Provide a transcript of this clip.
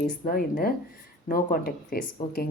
தான் இந்த no contact face. ஓகேங்க.